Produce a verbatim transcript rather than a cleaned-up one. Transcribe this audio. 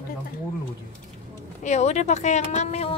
enam puluh je. Ya udah pakai yang mami.